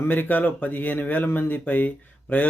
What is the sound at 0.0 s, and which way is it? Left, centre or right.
Speech, left.